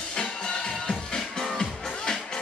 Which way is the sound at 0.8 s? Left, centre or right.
Centre.